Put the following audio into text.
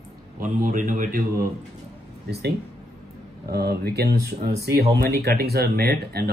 One more innovative this thing. We can see how many cuttings are made and